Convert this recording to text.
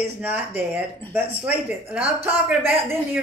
Is not dead, but sleepeth. And I'm talking about then the